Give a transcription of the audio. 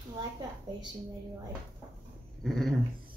I like that face you made. You're like.